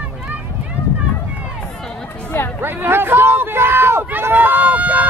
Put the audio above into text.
So much easier. Yeah. Right now. Nicole, go! Nicole, go!